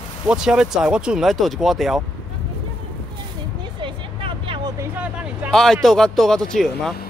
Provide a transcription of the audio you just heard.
我车欲载，我水毋爱倒一寡条。你水先倒掉，我等一下会帮你装。啊，爱倒甲足少的吗？